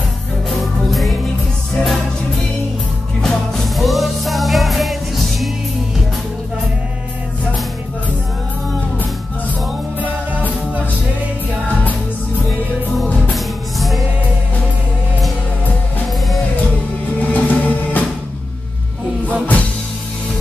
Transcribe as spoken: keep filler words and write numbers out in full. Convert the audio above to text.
Meu corpo treme, que será de mim? Que faço força pra resistir a toda essa tentação. Na sombra da lua cheia, esse medo de ser um vampiro.